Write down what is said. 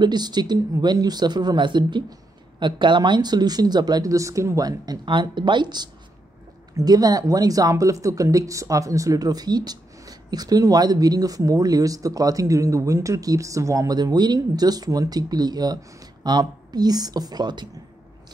Is taken when you suffer from acidity. A calamine solution is applied to the skin when an ant bites. Give one example of the conducts of insulator of heat. Explain why the wearing of more layers of the clothing during the winter keeps warmer than wearing just one thick piece of clothing.